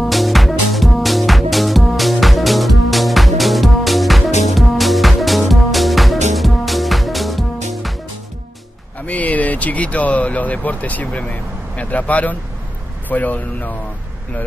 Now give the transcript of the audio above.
A mí de chiquito los deportes siempre me atraparon, fueron uno de